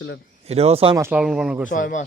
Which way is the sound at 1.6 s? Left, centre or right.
Left.